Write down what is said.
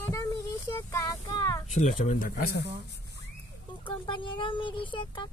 Me dice caca. Esa es la tremenda casa. Un compañero me dice caca.